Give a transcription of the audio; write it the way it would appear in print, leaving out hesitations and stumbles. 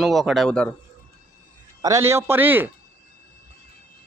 वो खड़ा है उधर। अरे लिया ऊपर ही।